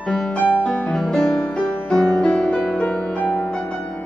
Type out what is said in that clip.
(no speech)